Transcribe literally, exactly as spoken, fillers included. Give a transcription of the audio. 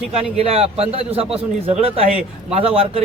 ठिकाणी गेल्या पंधरा दिवसापासून ही झगडत आहे. माझा वारकरी.